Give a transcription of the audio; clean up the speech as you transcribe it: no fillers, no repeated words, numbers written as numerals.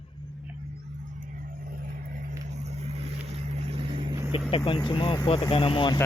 పిట్ట కొంచెము పూత ఘనము అంటారు.